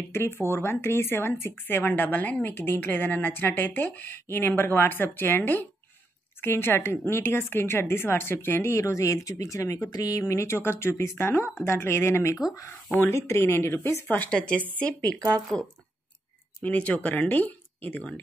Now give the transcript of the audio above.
8341376799. మీకు దీంట్లో ఏదైనా నచ్చినట్టయితే ఈ నెంబర్కి వాట్సాప్ చేయండి. స్క్రీన్ షాట్ నీట్గా స్క్రీన్ షాట్ తీసి వాట్సాప్ చేయండి. ఈరోజు ఏది చూపించినా మీకు 3 మినీ చోకర్స్ చూపిస్తాను. దాంట్లో ఏదైనా మీకు only 390 rupees. First వచ్చేసి peacock mini choker అండి. ఇదిగోండి.